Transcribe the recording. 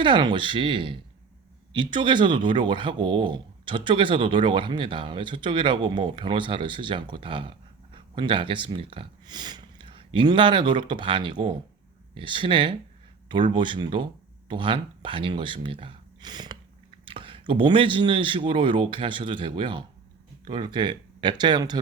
라는 것이 이쪽에서도 노력을 하고 저쪽에서도 노력을 합니다. 왜 저쪽이라고 뭐 변호사를 쓰지 않고 다 혼자 하겠습니까? 인간의 노력도 반이고 신의 돌보심도 또한 반인 것입니다. 몸에 지는 식으로 이렇게 하셔도 되고요. 또 이렇게 액자 형태로.